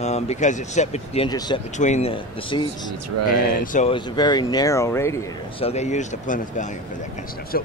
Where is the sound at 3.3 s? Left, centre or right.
Left; by 5.2 s centre.